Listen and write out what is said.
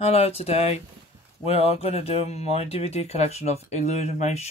Hello, today we are going to do my DVD collection of Illumation.